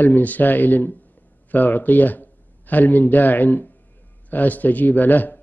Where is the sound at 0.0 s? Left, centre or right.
Left.